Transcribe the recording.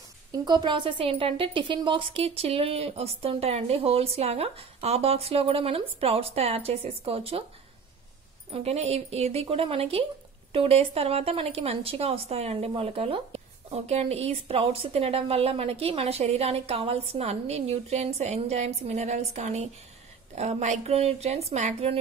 ఇంకో ప్రాసెస్ ఏంటంటే టిఫిన్ బాక్స్కి చిల్లులు వస్తుంటాయండి, హోల్స్ లాగా. ఆ బాక్స్లో కూడా మనం స్ప్రౌట్స్ తయారు చేసేసుకోవచ్చు. ఓకేనా? ఇది కూడా మనకి 2 డేస్ తర్వాత మనకి మంచిగా వస్తాయండి మొలకలు. ఓకే అండి, ఈ స్ప్రౌట్స్ తినడం వల్ల మనకి మన శరీరానికి కావాల్సిన అన్ని nutrients, enzymes, minerals కానీ, micro nutrients, macro